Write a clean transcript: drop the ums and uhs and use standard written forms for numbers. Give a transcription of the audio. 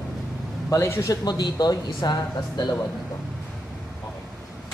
Bale, shoot mo dito, yung isa, tas dalawa dito. Okay.